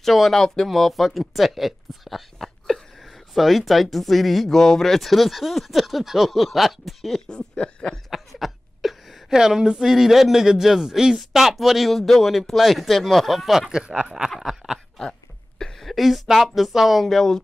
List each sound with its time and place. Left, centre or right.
0.0 s a woman's voice: centre
7.2 s a sound: centre
8.1 s a woman's voice: centre
13.6 s a woman's voice: centre
15.8 s a woman's voice: centre